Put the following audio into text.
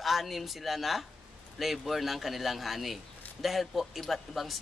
Anim sila na flavor ng kanilang honey. Dahil po iba't ibang